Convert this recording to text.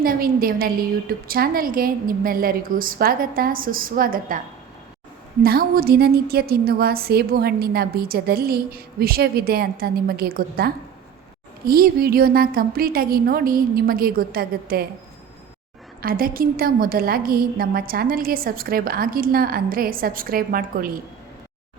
Naveen Devanahalli YouTube ಚಾನಲ್ಗೆ ನಿಮ್ಮೆಲ್ಲರಿಗೂ ಸ್ವಾಗತ ಸುಸ್ವಾಗತ. ನಾವು ದಿನನಿತ್ಯ ತಿನ್ನುವ ಸೇಬು ಹಣ್ಣಿನ ಬೀಜದಲ್ಲಿ ವಿಷವಿದೆ ಅಂತ ನಿಮಗೆ ಗೊತ್ತಾ? ಈ ವಿಡಿಯೋನ ಕಂಪ್ಲೀಟಾಗಿ ನೋಡಿ, ನಿಮಗೆ ಗೊತ್ತಾಗುತ್ತೆ. ಅದಕ್ಕಿಂತ ಮೊದಲಾಗಿ ನಮ್ಮ ಚಾನಲ್ಗೆ ಸಬ್ಸ್ಕ್ರೈಬ್ ಆಗಿಲ್ಲ ಅಂದರೆ ಸಬ್ಸ್ಕ್ರೈಬ್ ಮಾಡ್ಕೊಳ್ಳಿ.